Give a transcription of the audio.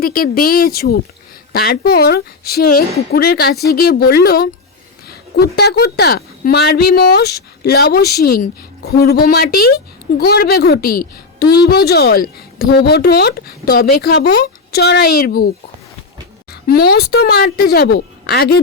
থেকে দে ছুট। তারপর সে কুকুরের কাছে গিয়ে বলল, কুত্তা কুত্তা মারবি মোষ লব শিং, খুঁড়ব মাটি গড়বে ঘটি, তুলব জল ধোবো ঠোঁট, তবে খাবো চড়াইয়ের বুক। মোষ তো মারতে যাব, আগে।